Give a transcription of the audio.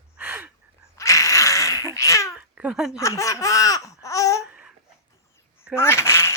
그만 좀. 그만.